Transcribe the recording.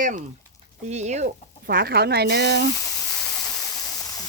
มซีอิ๊วฝาขาวหน่อยนึง